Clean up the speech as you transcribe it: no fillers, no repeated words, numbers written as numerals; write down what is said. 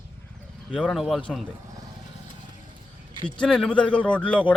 వివరణ ఇవ్వాల్సి ఉంది. ఇచ్చిన 8 అడుగుల రోడ్లలో కూడా.